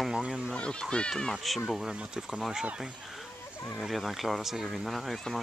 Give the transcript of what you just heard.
Omgången uppskjuten match, Boren mot IFK Norrköping. Redan klara serievinnarna IFK.